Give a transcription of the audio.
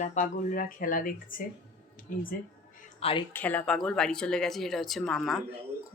পাগলরা খেলা দেখছে। এই যে আরেক খেলা পাগল বাড়ি চলে গেছে, সেটা হচ্ছে মামা।